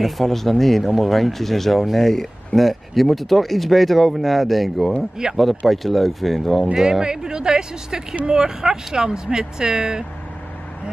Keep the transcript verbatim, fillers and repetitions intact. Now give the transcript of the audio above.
Daar vallen ze dan in, allemaal randjes en zo. Nee, nee, je moet er toch iets beter over nadenken hoor. Ja. Wat een padje leuk vindt. Want, uh... Nee, maar ik bedoel, daar is een stukje mooi grasland met... Uh,